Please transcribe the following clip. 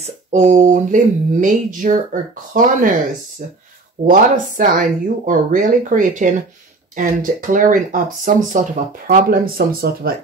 Only major arcanas. What a sign you are really creating and clearing up some sort of a problem, some sort of an